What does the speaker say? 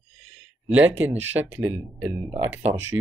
لكن الشكل الأكثر شيوعا.